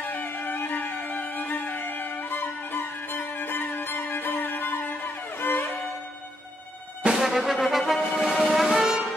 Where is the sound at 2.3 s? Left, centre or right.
Left.